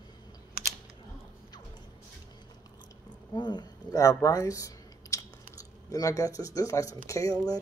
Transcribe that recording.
We got rice. Then I got this like some kale lettuce.